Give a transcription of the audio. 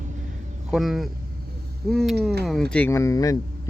คน จริงๆมันไม่